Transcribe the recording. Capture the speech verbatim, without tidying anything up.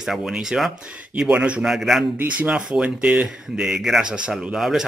Está buenísima. Y bueno, es una grandísima fuente de grasas saludables.